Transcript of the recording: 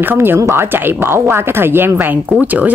Không những bỏ chạy, bỏ qua cái thời gian vàng cứu chữa.